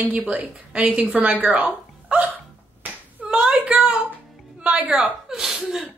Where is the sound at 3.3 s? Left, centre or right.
Centre.